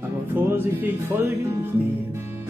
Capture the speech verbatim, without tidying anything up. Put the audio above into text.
Aber vorsichtig folge ich dir.